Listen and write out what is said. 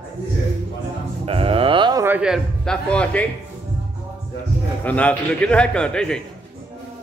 Ah, o Rogério, tá forte, hein? Ronaldo, tudo aqui no recanto, hein, gente?